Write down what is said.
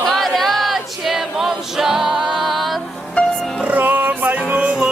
Гаряче, мов жар. Промайнуло.